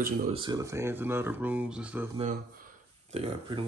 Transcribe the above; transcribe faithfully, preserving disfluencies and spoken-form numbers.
You know, the ceiling fans in other rooms and stuff now. They got pretty much.